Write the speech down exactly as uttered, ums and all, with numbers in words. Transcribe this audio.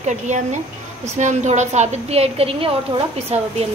कर दिया हमने। इसमें हम थोड़ा साबुत भी ऐड करेंगे और थोड़ा पिसा हुआ भी।